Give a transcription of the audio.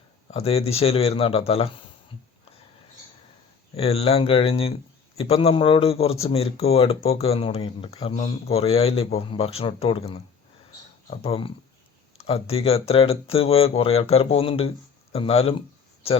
അതേ ദിശയിൽ വരുന്നാട്ടാ തല. എല്ലാം കഴിഞ്ഞ് ഇപ്പം നമ്മളോട് കുറച്ച് മെരുക്കവും അടുപ്പമൊക്കെ വന്നു തുടങ്ങിയിട്ടുണ്ട്. കാരണം കുറേ ആയില്ലേ ഇപ്പോൾ ഭക്ഷണം ഇട്ട് കൊടുക്കുന്നത്. അപ്പം അധികം എത്ര അടുത്ത് പോയ കുറേ ആൾക്കാർ പോകുന്നുണ്ട്, എന്നാലും.